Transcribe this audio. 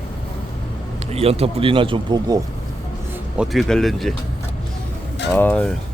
연탄불이나 좀 보고 어떻게 될는지. 아유.